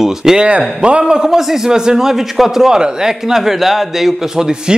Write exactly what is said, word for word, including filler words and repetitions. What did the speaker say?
E é, mas como assim, Silvestre, não é vinte e quatro horas? É que na verdade aí o pessoal de